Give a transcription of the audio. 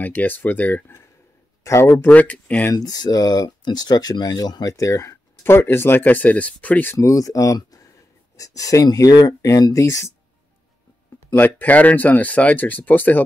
I guess, for their Powerbrick and instruction manual right there. This part is, like I said, is pretty smooth. Same here, and these like patterns on the sides are supposed to help.